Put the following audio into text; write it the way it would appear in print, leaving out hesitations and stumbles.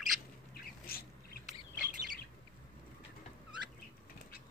(no speech)